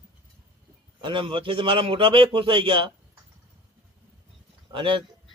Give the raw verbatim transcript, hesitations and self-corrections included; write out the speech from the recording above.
અને પછી તો મારા મોટા ભાઈ ખુશ થઈ ગયા અને.